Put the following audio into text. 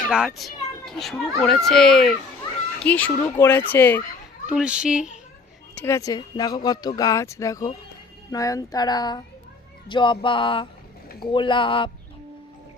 গাছ কি শুরু করেছে, কি শুরু করেছে। তুলসী, ঠিক আছে, দেখো কত গাছ, দেখো নয়নতারা, জবা, গোলাপ।